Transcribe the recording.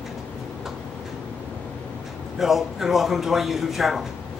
Hello and welcome to my YouTube channel.